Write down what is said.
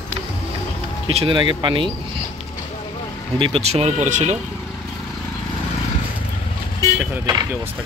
কিছুদিন আগে পানি বিপদসীমার উপরে ছিল, সেখানে দেখি কি অবস্থা।